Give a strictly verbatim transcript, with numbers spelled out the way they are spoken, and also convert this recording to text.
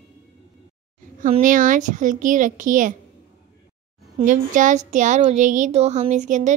हमने आंच हल्की रखी है। जब चाश तैयार हो जाएगी तो हम इसके अंदर।